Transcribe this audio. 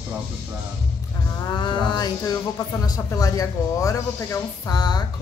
Próprio pra Ah, então eu vou passar na chapelaria agora, vou pegar um saco.